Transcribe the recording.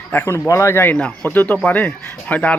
এখন বলা যায় না, হতে তো পারে হয়তো।